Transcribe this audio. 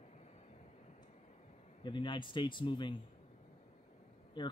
You have the United States moving.